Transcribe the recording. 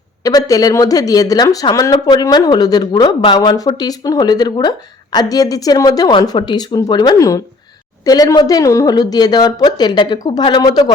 এবার তেলের মধ্যে দিয়ে দিলাম সামান্য পরিমাণ হলুদের গুঁড়ো বা 1/4 টিস্পুন হলুদের গুঁড়ো, আর দিয়ে দিচ্ছি এর মধ্যে 1/4 টিস্পুন পরিমাণ নুন। তেলের মধ্যে নুন হলুদ দিয়ে দেওয়ার পর তেলটাকে খুব ভালো মতো